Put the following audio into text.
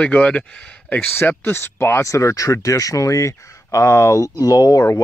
Good, except the spots that are traditionally low or